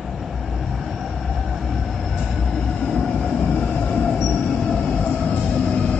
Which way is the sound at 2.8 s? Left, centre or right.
Centre.